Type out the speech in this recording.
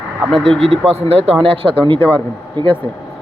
আপনাদের যদি পছন্দ হয় তখন একসাথেও নিতে পারবেন, ঠিক আছে।